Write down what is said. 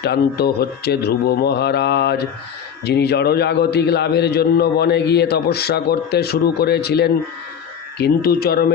দৃষ্টান্ত হচ্ছে ধ্রুব মহারাজ, যিনি জড়জাগতিক লাভের জন্য বনে গিয়ে তপস্যা করতে শুরু করেছিলেন, কিন্তু চরমে।